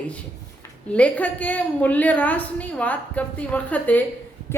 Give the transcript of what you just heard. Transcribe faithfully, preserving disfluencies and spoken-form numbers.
છે. લેખકે મૂલ્યહ્રાસની વાત કરતી વખતે.